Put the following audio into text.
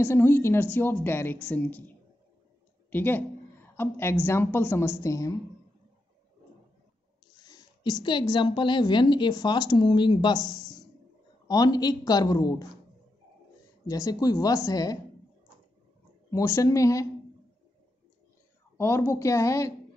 हुई inertia of direction की। ठीक है, अब एग्जाम्पल समझते हैं हम। इसका एग्जाम्पल है when a fast moving bus on a curve road. जैसे कोई बस है, मोशन में है और वो क्या है,